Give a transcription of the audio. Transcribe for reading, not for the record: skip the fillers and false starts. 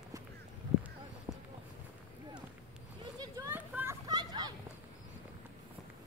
You should join cross country.